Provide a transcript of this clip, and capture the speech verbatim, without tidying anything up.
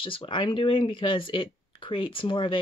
Just what I'm doing because it creates more of a